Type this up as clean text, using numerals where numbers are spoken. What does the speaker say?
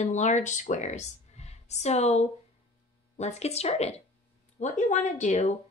Large squares. So let's get started. What you want to do